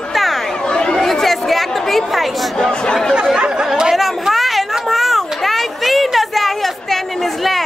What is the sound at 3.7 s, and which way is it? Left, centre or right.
Chatter, centre.